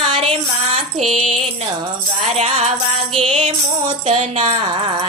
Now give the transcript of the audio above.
રે માથે નગારા વાગે મોતના.